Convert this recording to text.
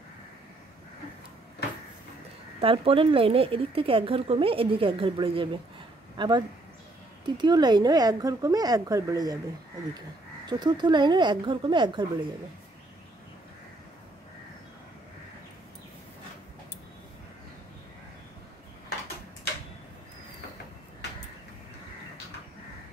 তারপরের লাইনে এদিক থেকে এক ঘর কমে এদিকে এক ঘর বেড়ে যাবে। আবার তৃতীয় লাইনেও এক ঘর কমে এক ঘর বেড়ে যাবে এদিকে। চতুর্থ লাইনেও এক ঘর কমে এক ঘর বেড়ে যাবে।